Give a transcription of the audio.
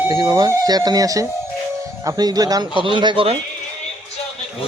দেখি বাবা, চেয়ারটা নিয়ে আসি। আপনি এগুলো গান কতদিন থেকে করেন?